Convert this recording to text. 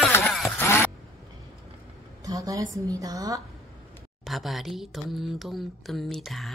다 갈았습니다. 밥알이 동동 뜹니다.